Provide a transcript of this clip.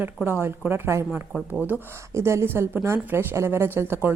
ಕೂಡ ಆಯಿಲ್ ಕೂಡ ಟ್ರೈ ಮಾಡ್ಕೊಳ್ಬೋದು. ಇದರಲ್ಲಿ ಸ್ವಲ್ಪ ನಾನು fresh aloe vera gel ತಗೊಳ್ತಾ.